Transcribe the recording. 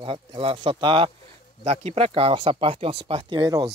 Ela só tá daqui para cá. Essa parte tem umas partes erosão.